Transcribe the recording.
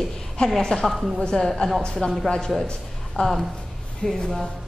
Henrietta Hutton was an Oxford undergraduate who